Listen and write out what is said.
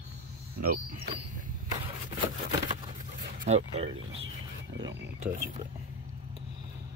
Nope. Oh, there it is. We don't want to touch it, but.